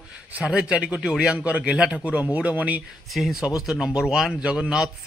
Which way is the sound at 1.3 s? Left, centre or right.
Right.